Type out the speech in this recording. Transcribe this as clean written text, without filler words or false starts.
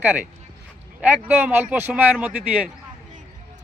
আকারে একদম অল্প সময়ের মধ্যে দিয়ে।